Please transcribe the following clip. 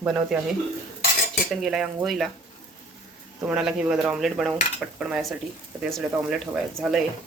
बनवते आहे. चेतन गेला आहे आंघोळीला. तो म्हणाला की बघा जरा ऑमलेट बनवू पटकन माझ्यासाठी. तर त्यासाठी आता ऑमलेट हवा आहे, झालं आहे.